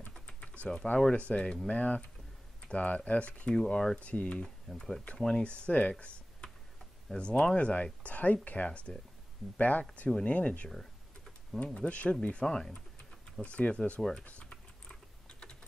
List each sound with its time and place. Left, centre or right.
0.3 s typing: left
0.9 s speech: left
4.0 s speech: left
4.4 s speech: centre
5.7 s speech: left
9.6 s speech: left
10.7 s computer keyboard: centre
11.6 s speech: left
13.4 s speech: left
14.4 s typing: centre